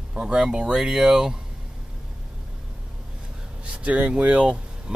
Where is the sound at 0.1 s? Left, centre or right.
Right.